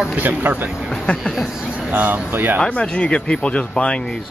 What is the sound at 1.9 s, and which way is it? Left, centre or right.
Speech, right.